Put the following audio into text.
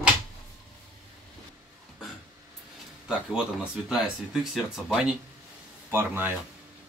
Так, и вот она, святая святых, сердце бани, парная.